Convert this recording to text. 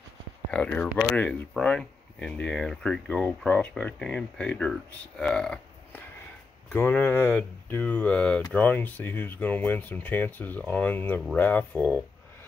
Howdy everybody, it's Brian, Indiana Creek Gold Prospecting and Paydirts. Gonna do a drawing, see who's gonna win some chances on the raffle.